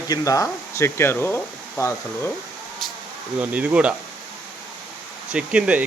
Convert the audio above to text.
కింద చెక్కారు అసలు. ఇదిగోండి, ఇది కూడా చెక్కిందే.